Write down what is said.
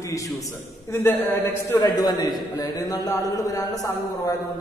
Issues. ഇതിന്റെ next ഒരു advantage, അല്ലെ, ഇടയിൽ നിന്നുള്ള ആളുകൾ വരാനുള്ള സാധ്യത കുറവായതുകൊണ്ട്.